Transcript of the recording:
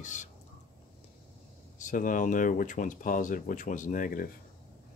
So that I'll know which one's positive, which one's negative.